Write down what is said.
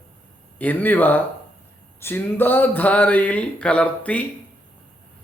എന്നിവ ചിന്താധാരയിൽ കലർത്തി.